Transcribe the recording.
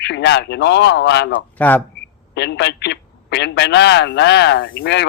ซื้อยากสิเนาะว่าเนาะ ครับ เห็นไปจิบ เห็นไปหน้านะ เรื่อย